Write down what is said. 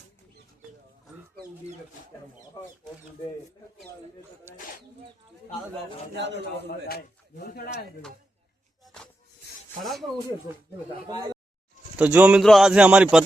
તો જો મિત્રો, આ છે અમારી.